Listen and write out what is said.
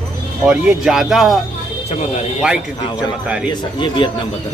और ये ज़्यादा चमक आ रही है, वाइट चमक आ रही है। ये वियतनाम पत्थर।